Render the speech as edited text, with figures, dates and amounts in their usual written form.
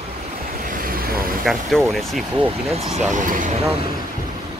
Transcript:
No, cartone, sì, fuochi, non si sa come saranno.